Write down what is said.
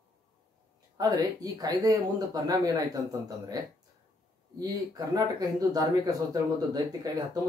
ಆದರೆ ಈ ಕಾಯ್ದೆಯ ಮುಂದೆ ಪರಿಣಾಮ ಏನಾಯ್ತು ಅಂತಂತಂದ್ರೆ, ಈ ಕರ್ನಾಟಕ ಹಿಂದೂ ಧಾರ್ಮಿಕ ಸಂಸ್ಥೆಗಳು ಮತ್ತು ದತ್ತಿ ಕಾಯ್ದೆ 19.